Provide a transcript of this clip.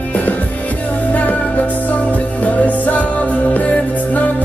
You and I got something, but it's all and then it's nothing.